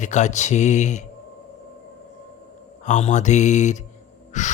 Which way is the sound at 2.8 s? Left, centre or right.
Left.